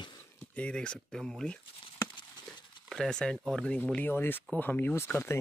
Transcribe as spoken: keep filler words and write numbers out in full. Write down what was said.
ये देख सकते हो मूली, fresh and organic मूली, और इसको हम यूज़ करते हैं।